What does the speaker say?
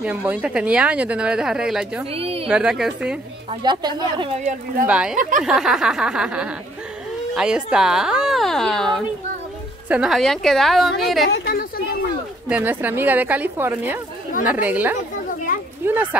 Bien bonitas. Tenía años de no ver esas reglas yo. Sí. ¿Verdad que sí? Allá hasta el nombre me había olvidado. Vaya. Ahí está. Se nos habían quedado, mire. Estas no son de hule. De nuestra amiga de California, una regla y una